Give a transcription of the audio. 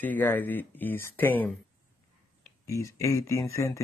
See guys, he's tame. He's 18 centimeters.